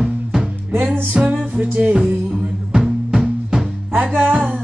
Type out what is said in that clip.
Been swimming for days. I got.